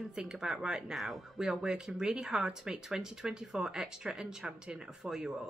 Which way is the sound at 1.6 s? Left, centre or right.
Centre.